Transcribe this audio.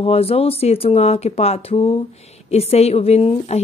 Ho jouse chunga kipah thu isei uvin ahi.